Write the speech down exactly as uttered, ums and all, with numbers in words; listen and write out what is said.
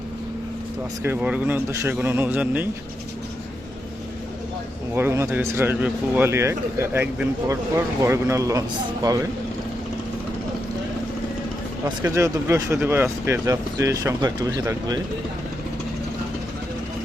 তো আজকে বরগুনার উদ্দেশ্যে কোনো নৌযান নেই। বরগুনা থেকে ছেড়ে আসবে পূবালী এক। একদিন পর পর বরগুনার লঞ্চ পাবে। আজকে যেহেতু বৃহস্পতিবার, আজকে যাত্রীর সংখ্যা একটু বেশি থাকবে।